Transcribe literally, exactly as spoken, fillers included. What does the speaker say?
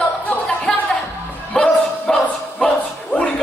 멈춰 멈춰 멈춰. 우리가.